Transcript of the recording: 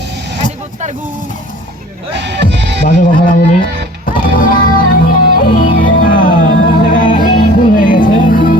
বাজে কথা না বলি। জায়গা ফুল হয়ে গেছে।